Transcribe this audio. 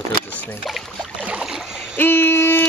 There's a snake.